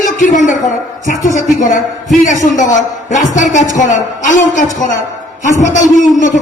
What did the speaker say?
লক্ষ্মীর ভান্ডার করার, স্বাস্থ্যসাথী করার, ফ্রি রেশন দেওয়ার, রাস্তার কাজ করার, আলোর কাজ করার, হাসপাতালগুলো উন্নত।